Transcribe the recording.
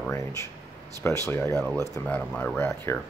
range. Especially I got to lift them out of my rack here.